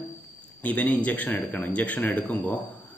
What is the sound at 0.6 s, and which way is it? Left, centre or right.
Speech, centre.